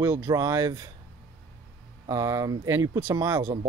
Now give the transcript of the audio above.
Drive, and you put some miles on